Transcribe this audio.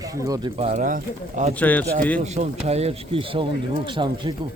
Zł para. I czajeczki? A to są czajeczki, są dwóch samczyków.